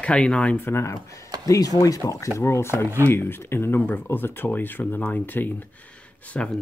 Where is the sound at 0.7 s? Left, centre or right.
Left.